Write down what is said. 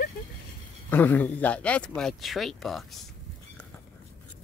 He's like, that's my treat box.